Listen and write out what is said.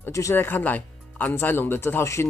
就现在看来，安赛龙的这套训。